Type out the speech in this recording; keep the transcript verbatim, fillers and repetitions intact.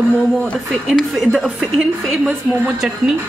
Momo, the, inf the infamous momo chutney.